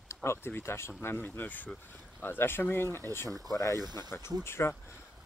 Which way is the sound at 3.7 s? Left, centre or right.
Right.